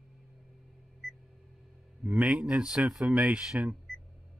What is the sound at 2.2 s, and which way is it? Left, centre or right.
Speech, centre.